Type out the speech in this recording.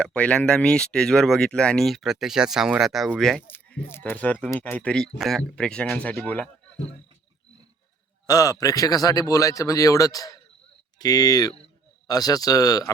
पहिल्यांदा मी स्टेजवर बघितलं आणि प्रत्यक्षात समोर आता उभे आहे. तर सर, तुम्ही काहीतरी प्रेक्षकांसाठी बोला. हा, प्रेक्षकासाठी बोलायचं म्हणजे एवढंच की असंच.